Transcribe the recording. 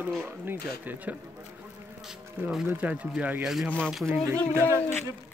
चलो नहीं जाते। अच्छा, तो हमजा चाचू भी आ गया, अभी हम आपको नहीं लेके जाते।